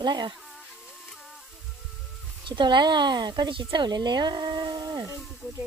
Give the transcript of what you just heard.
Lại à? Chị tôi lấy à, có gì chị cháu lấy lấy.